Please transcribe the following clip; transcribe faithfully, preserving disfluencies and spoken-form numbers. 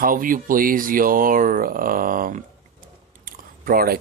How you place your um, products.